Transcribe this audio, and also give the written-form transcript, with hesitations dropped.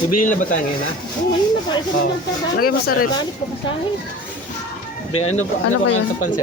Bibili na ba tayo ngayon, ha? Oo, ngayon na. Para sa mga trabaho. Lagay mo sa ref. Balik pa pasahe. Be, ano ba Ano ba yun? Sa pansit?